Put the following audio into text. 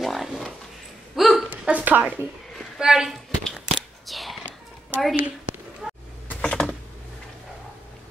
One. Woo! Let's party. Party. Yeah. Party.